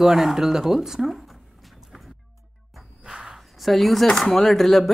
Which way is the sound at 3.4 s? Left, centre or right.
Centre.